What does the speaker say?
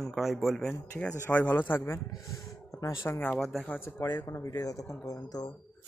করাই বলবেন, ঠিক আছে? সবাই ভালো থাকবেন, আপনার সঙ্গে আবার দেখা হচ্ছে পরের কোনো ভিডিও। ততক্ষণ পর্যন্ত।